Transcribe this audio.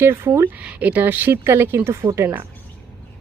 ফুল, এটা শীতকালে কিন্তু ফোটে না।